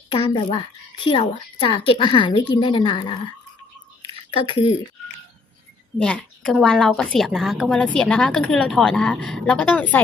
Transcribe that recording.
การแบบว่าที่เราอะจะเก็บอาหารไว้กินได้นานๆนะคะ ก็คือ เนี่ยกลางวันเราก็เสียบนะคะกลางวันเราเสียบนะคะกลางคืนเราถอดนะคะ เราก็ต้องใส่